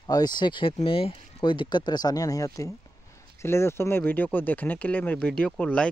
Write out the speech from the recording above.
और इससे खेत में कोई दिक्कत परेशानियां नहीं आती हैं। इसलिए दोस्तों, मैं वीडियो को देखने के लिए मेरे वीडियो को लाइक।